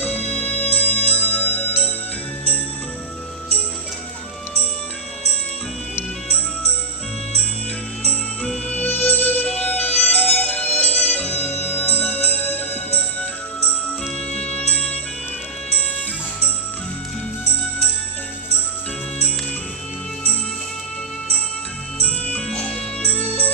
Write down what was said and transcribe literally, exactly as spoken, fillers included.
(no speech)